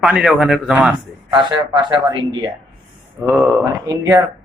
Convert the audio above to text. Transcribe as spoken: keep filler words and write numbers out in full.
পানিটা ওখানে জমা আছে। পাশে পাশে আবার ইন্ডিয়া। ও। মানে ইন্ডিয়ার।